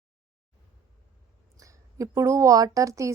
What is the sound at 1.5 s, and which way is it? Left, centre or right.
A woman's voice, right.